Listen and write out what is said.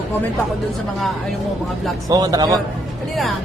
Comment ako dun sa mga, ano mo, mga vlogs mo. Pumunta ka po? Ayun. Kanina.